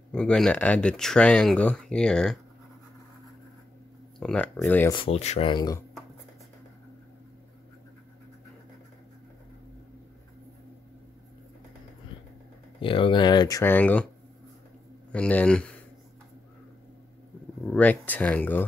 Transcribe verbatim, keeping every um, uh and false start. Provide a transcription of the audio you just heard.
We're going to add the triangle here. Well, not really a full triangle. Yeah, we're gonna add a triangle and then rectangle.